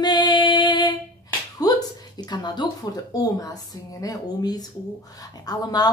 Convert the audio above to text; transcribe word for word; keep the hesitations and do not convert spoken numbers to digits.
Goed, je kan dat ook voor de oma's zingen, hè. Omies, o, allemaal.